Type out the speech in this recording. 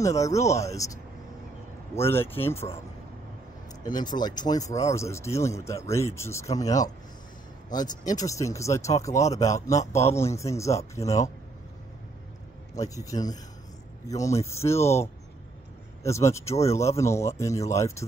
That I realized where that came from. And then for like 24 hours, I was dealing with that rage just coming out. It's interesting because I talk a lot about not bottling things up, you know? Like you only feel as much joy or love in your life to